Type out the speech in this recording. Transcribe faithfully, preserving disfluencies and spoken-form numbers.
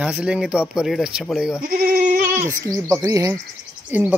यहाँ से लेंगे तो आपका रेट अच्छा पड़ेगा। जिसकी ये बकरी है, इन।